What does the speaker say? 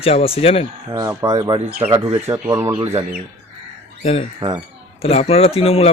আবাসে জানেন? হ্যাঁ, প্রায় বাড়ির টাকা ঢুকেছে, তোমার মন্ডল জানি আমি। জানেন? হ্যাঁ। তাহলে আপনারা তৃণমূল।